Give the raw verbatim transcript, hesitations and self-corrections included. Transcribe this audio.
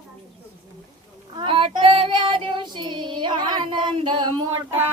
आठव्या दिवशी आनंद मोठा.